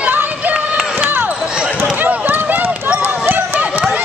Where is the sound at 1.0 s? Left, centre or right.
Right.